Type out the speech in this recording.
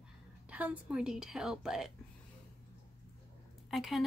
Tons more detail, but I kind